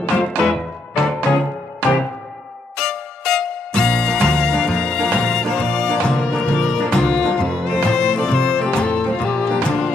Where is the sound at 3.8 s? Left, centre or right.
Centre.